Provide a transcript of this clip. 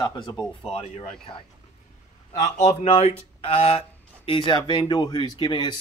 Up as a bullfighter, you're okay. Of note is our vendor who's giving us